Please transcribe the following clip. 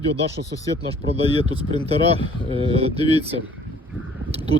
Да, що сусід наш продає тут спринтера. Дивіться, тут.